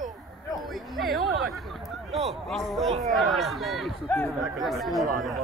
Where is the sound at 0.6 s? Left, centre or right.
Centre.